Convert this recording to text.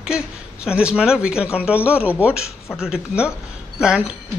Okay, so in this manner we can control the robot for detecting the plant.